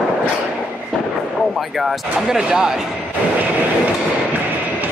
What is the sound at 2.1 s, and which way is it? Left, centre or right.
Speech, centre.